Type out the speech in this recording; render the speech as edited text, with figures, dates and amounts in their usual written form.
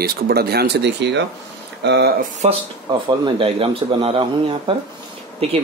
इसको बड़ा ध्यान से देखिएगा। First of all मैं डायग्राम से बना रहा हूं यहाँ पर। देखिए।